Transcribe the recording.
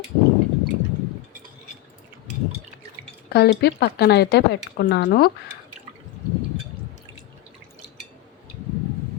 కలిపి పక్కన అయితే పెట్టుకున్నాను.